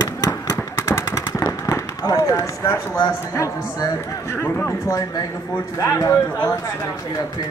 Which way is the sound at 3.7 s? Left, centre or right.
Left.